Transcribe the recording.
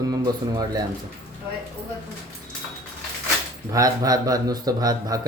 बसून वाढलंय आमचं. होय, उगाच. भात भात भात, नुसतं भात, भाकर.